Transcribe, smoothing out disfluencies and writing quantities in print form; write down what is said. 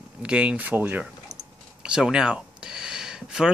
game folder. So now, first.